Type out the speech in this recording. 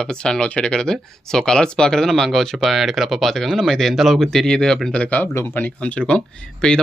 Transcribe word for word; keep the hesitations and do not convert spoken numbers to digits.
ஸ்டாண்டில் வச்சு எடுக்கிறது. ஸோ கலர்ஸ் பார்க்குறது நம்ம அங்கே வச்சு எடுக்கிறப்ப பார்த்துக்கோங்க. நம்ம இது எந்த அளவுக்கு தெரியுது அப்படின்றதுக்காக ப்ளூம் பண்ணி காமிச்சிருக்கோம். இப்போ இதை.